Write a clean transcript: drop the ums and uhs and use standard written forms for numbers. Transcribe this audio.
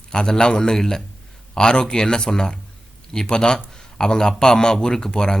அதெல்லாம் ஒன்றும் இல்லை. ஆரோக்கியம் என்ன சொன்னார்? இப்போதான் அவங்க அப்பா அம்மா ஊருக்கு போறாங்க.